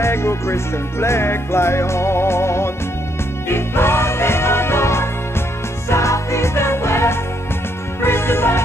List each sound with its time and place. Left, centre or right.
0.0 s music: left